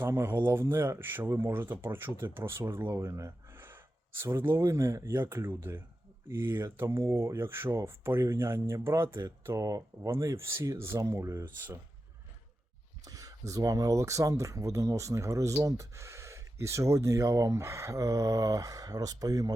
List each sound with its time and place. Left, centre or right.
0.0 s speech: right
13.1 s speech: right